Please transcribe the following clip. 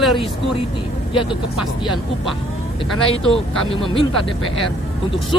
Salary security, yaitu kepastian upah. Karena itu kami meminta DPR untuk